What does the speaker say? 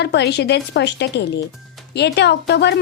परिषदेत स्पष्ट केले. येत्या ऑक्टोबर.